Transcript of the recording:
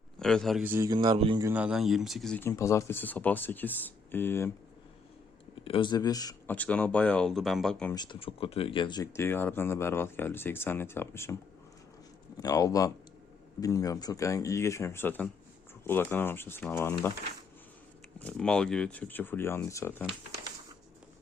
Evet, herkese iyi günler. Bugün günlerden 28 Ekim Pazartesi, sabah 8. Özdebir açıklanalı bayağı oldu. Ben bakmamıştım çok kötü gelecek diye. Harbiden de berbat geldi. 80 net yapmışım. Ya Allah bilmiyorum. Çok yani iyi geçmemiş zaten. Çok odaklanamamışım sınav anında. Mal gibi Türkçe full yanlış zaten.